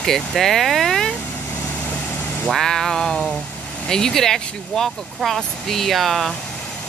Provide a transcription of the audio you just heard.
Look at that. Wow. And you could actually walk across the